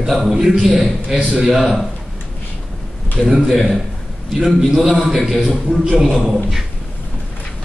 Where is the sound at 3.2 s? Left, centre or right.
Centre.